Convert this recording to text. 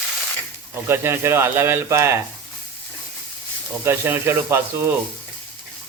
ఒక చెంచాడు అల్లం వెల్లిపాయ, ఒక చెంచాడు పసుపు.